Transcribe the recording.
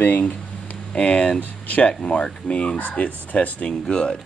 And check mark means it's testing good.